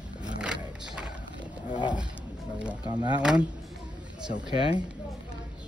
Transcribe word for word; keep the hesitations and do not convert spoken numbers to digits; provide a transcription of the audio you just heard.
All right. Oh, no luck on that one. It's okay.